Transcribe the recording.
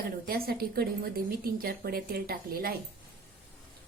त्यासाठी कढईमध्ये मी 3-4 पड्या तेल टाकलेलं आहे.